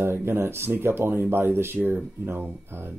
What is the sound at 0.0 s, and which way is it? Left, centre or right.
Speech, right.